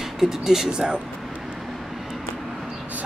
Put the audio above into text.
Get the dishes out.